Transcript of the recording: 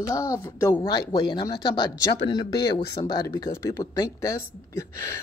Love the right way. And I'm not talking about jumping in the bed with somebody, because people think that's